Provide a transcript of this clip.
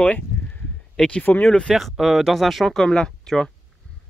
Et qu'il faut mieux le faire dans un champ comme là, tu vois.